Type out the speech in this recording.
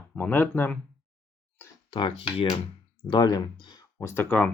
Монетне. Так, є. Далі ось така.